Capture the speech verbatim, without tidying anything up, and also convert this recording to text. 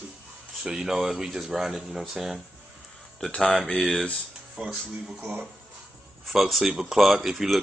So you know, as we just grinding, you know what I'm saying? The time is Fuck sleep o'clock. Fuck sleep o'clock. If you look.